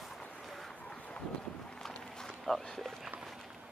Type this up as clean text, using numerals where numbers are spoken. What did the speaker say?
Oh shit.